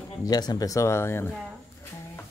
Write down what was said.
Ya se empezó, Diana. Ya.